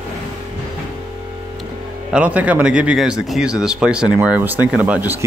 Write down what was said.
I don't think I'm going to give you guys the keys to this place anymore. I was thinking about just